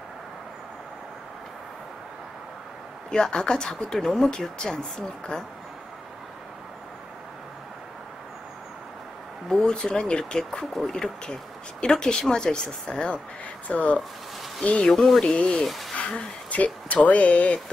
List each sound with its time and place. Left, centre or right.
3.1 s speech: centre
9.5 s speech: centre
13.7 s speech: left
15.0 s speech: centre
15.3 s speech: left
15.6 s speech: centre
16.0 s speech: left